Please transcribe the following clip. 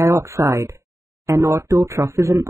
Dioxide. An autotroph is an